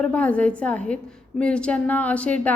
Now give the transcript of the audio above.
भाजायचं आहेत. मिरच्यांना असे.